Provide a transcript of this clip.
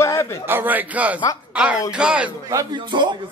What happened? All right, cuz. Cuz, let me talk.